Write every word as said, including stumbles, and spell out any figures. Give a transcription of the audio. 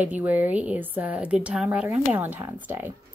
February is a good time right around Valentine's Day.